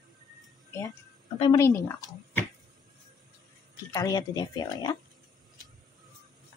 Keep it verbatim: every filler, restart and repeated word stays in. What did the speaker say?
Ya, sampai merinding aku. Kita lihat The Devil ya.